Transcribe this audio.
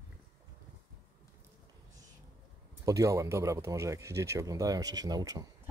Podjąłem, dobra, bo to może jakieś dzieci oglądają, jeszcze się nauczą.